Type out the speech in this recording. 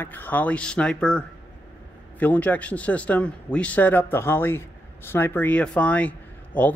Holley Sniper fuel injection system. We set up the Holley Sniper EFI all